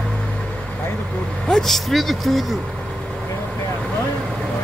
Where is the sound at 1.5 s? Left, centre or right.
Centre.